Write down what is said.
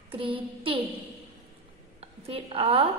कृति, फिर अ।